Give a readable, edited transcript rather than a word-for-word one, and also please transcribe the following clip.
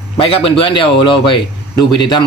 ไปครับเพื่อนๆ เดี๋ยวเราไปดูวิธีทำ